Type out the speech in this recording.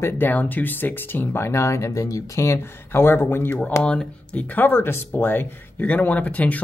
It down to 16 by 9, and then you can. However, when you are on the cover display, you're going to want to potentially